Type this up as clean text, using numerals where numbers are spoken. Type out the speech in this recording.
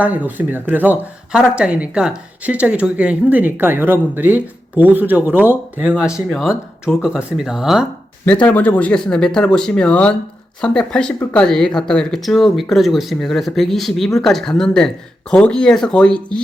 높습니다. 그래서 하락장이니까 실적이 좋기 힘드니까 여러분들이 보수적으로 대응하시면 좋을 것 같습니다. 메탈 먼저 보시겠습니다. 메탈 보시면 380불까지 갔다가 이렇게 쭉 미끄러지고 있습니다. 그래서 122불까지 갔는데 거기에서 거의